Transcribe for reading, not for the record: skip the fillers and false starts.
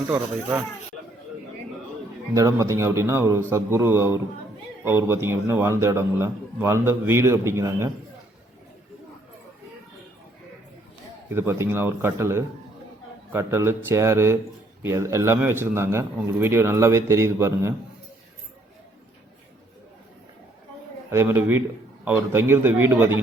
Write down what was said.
இந்த இடம் பார்த்தீங்க அப்படின்னா ஒரு சத்குரு அவர் பார்த்தீங்க அப்படின்னா வாழ்ந்த இடங்கள, வாழ்ந்த வீடு அப்படிங்கிறாங்க. இது பார்த்தீங்கன்னா ஒரு கட்டல், சேரு எல்லாமே வச்சுருந்தாங்க. உங்களுக்கு வீடியோ நல்லாவே தெரியுது பாருங்கள். அதே மாதிரி வீடு, அவர் தங்கியிருந்த வீடு பார்த்தீங்கன்னா.